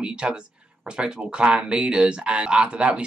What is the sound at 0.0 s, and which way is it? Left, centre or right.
Speech, centre.